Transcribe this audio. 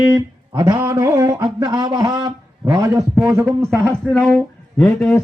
అధానో అగ్న ఆవహ రాజస్పోషకం సహస్రినౌ ఏతే.